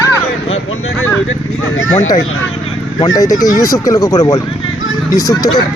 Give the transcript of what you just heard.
মন্টাই, মন্টাই থেকে ইউসুফকে লক্ষ্য করে বল, ইউসুফ থেকে।